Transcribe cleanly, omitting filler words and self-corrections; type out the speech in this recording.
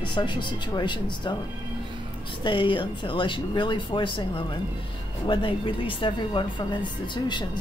The social situations don't stay unless you're really forcing them. And when they released everyone from institutions,